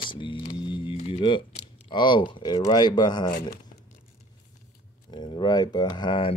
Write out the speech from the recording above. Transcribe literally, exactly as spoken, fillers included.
Sleeve it up. Oh, and right behind it. And right behind